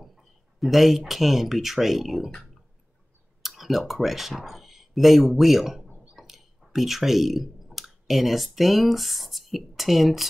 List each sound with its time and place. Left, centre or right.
0.0 s speech: centre
3.4 s speech: centre